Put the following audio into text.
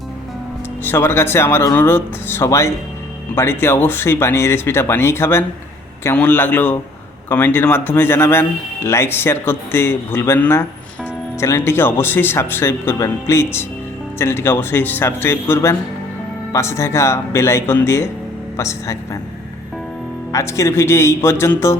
সবার কাছে আমার অনুরোধ, সবাই বাড়িতে অবশ্যই রেসিপিটা বানিয়ে খাবেন। কেমন লাগলো কমেন্টের মাধ্যমে জানাবেন, লাইক শেয়ার করতে ভুলবেন না। চ্যানেলটিকে অবশ্যই সাবস্ক্রাইব করবেন, প্লিজ চ্যানেলটিকে অবশ্যই সাবস্ক্রাইব করবেন, পাশে থাকা বেল আইকন দিয়ে পাশে থাকবেন। আজকের ভিডিও এই পর্যন্ত।